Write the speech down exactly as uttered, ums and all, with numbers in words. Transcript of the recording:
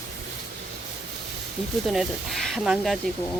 이쁘던 애들 다 망가지고.